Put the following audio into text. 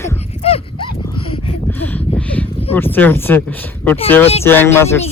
উঠছে উঠছে উঠছে, এবার চ্যাং মাছ উঠছে।